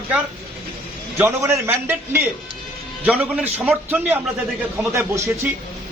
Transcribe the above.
সরকার জনগণের ম্যান্ডেট নিয়ে, জনগণের সমর্থন নিয়ে আমরা যাদেরকে ক্ষমতায় বসিয়েছি,